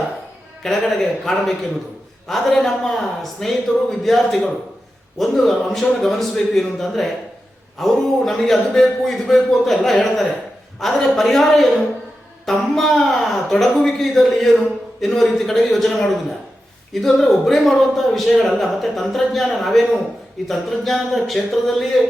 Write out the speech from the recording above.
ಕೆಳಗಡೆಗೆ ಕಾಣಬೇಕೆನ್ನುವುದು. ಆದರೆ ನಮ್ಮ ಸ್ನೇಹಿತರು, ವಿದ್ಯಾರ್ಥಿಗಳು ಒಂದು ಅಂಶವನ್ನು ಗಮನಿಸಬೇಕು. ಏನು ಅಂತಂದರೆ, ಅವರು ನಮಗೆ ಅದು ಬೇಕು, ಇದು ಬೇಕು ಅಂತ ಎಲ್ಲ ಹೇಳ್ತಾರೆ. ಆದರೆ ಪರಿಹಾರ ಏನು, ತಮ್ಮ ತೊಡಗುವಿಕೆ ಇದರಲ್ಲಿ ಏನು ಎನ್ನುವ ರೀತಿ ಕಡೆಗೆ ಯೋಚನೆ ಮಾಡುವುದಿಲ್ಲ. ಇದು ಅಂದರೆ ಒಬ್ಬರೇ ಮಾಡುವಂಥ ವಿಷಯಗಳಲ್ಲ. ಮತ್ತು ತಂತ್ರಜ್ಞಾನ, ನಾವೇನು ಈ ತಂತ್ರಜ್ಞಾನದ ಕ್ಷೇತ್ರದಲ್ಲಿಯೇ.